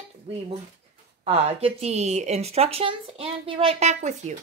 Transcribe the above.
We will get the instructions and be right back with you.